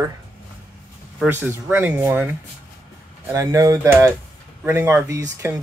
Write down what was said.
Versus renting one. And I know that renting RVs can